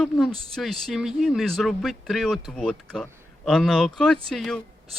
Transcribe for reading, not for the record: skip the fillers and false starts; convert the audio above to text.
Щоб нам з цієї сім'ї не зробити три отводка, а на акацію.